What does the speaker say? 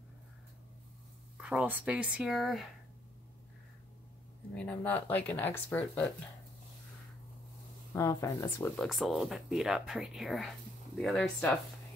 Crawl space here. I mean, I'm not like an expert, but I'll find this wood looks a little bit beat up right here. The other stuff.